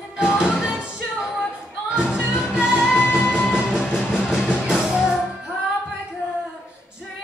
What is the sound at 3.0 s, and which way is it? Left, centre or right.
Music, left.